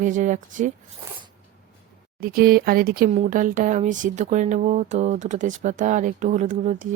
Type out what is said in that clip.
ভেজে রাখছি। এদিকে মুগ ডালটা আমি সিদ্ধ করে নেব। তো দুটো তেজপাতা আর একটু হলুদ গুঁড়ো দিয়ে।